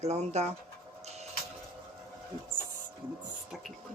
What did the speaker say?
Wygląda. Więc taki.